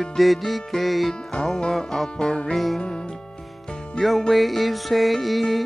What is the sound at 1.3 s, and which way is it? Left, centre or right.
Music, left.